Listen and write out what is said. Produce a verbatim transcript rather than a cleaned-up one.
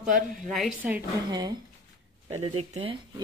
पर right side में है, पहले देखते हैं।